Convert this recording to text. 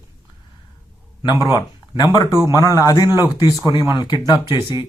Number 1. Number 2, మనల్ని అధీనంలోకి తీసుకొని మనల్ని కిడ్నాప్ చేసి.